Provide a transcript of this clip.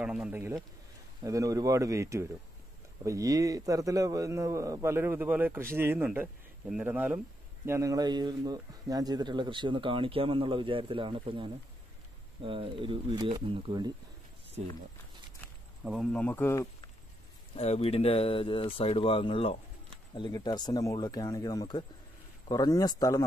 ആണെന്നുണ്ടെങ്കിൽ ഇതിന് ഒരുപാട് വെയിറ്റ് വരും. അപ്പോൾ ഈ തരത്തിൽ ഇന്ന് പലരും ഇതുപോലെ കൃഷി ചെയ്യുന്നുണ്ട്. എന്നിരുന്നാലും ഞാൻ നിങ്ങളെ ഞാൻ ചെയ്തിട്ടുള്ള കൃഷി ഒന്ന് കാണിക്കാമെന്നുള്ള വിചാരത്തിലാണ് ഇപ്പോൾ ഞാൻ ഒരു വീഡിയോ നിങ്ങൾക്ക് വേണ്ടി ചെയ്യുന്നത്. അപ്പം നമുക്ക് വീടിന്റെ സൈഡ് ഭാഗങ്ങളിലോ അല്ലെങ്കിൽ ടെറസിന്റെ മുകളിലൊക്കെ ആണെങ്കിൽ നമുക്ക് കുറഞ്ഞ സ്ഥലം.